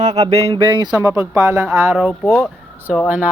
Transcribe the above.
Mga kabengbeng, sa mapagpalang araw po. So,